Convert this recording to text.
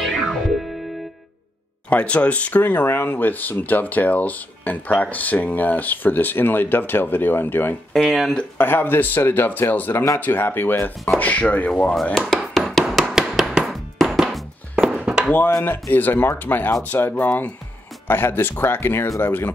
All right, so I was screwing around with some dovetails and practicing for this inlaid dovetail video I'm doing. And I have this set of dovetails that I'm not too happy with. I'll show you why. One is I marked my outside wrong. I had this crack in here that I was going to